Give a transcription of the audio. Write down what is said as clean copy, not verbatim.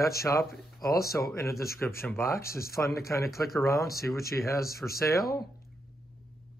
That shop also in the description box. It's fun to kind of click around, see what she has for sale.